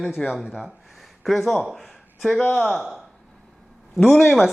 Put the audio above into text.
제외합니다. 그래서 제가 누누이